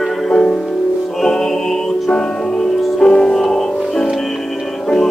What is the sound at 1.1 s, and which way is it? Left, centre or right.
Music, centre.